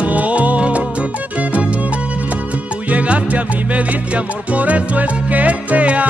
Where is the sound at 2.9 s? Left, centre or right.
Right.